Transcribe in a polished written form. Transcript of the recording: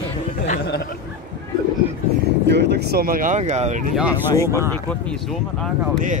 Je wordt ook zomaar aangehouden, niet? Ja, maar ik word niet zomaar aangehouden. Nee.